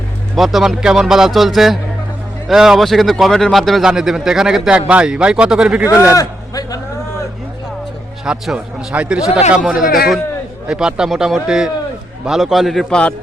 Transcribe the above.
বর্তমান কেমন বাজার চলছে অবশ্যই কিন্তু কমেন্টের মাধ্যমে জানিয়ে দেবেন। তো এখানে কিন্তু এক ভাই, ভাই কত করে বিক্রি করলেন? 700, মানে 3700 টাকা মনে। দেখুন এই পাটটা মোটামুটি ভালো কোয়ালিটির পাট।